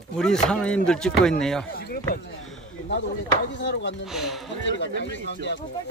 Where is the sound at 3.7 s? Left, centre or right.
Left.